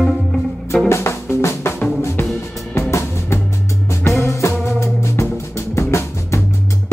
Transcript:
(no speech)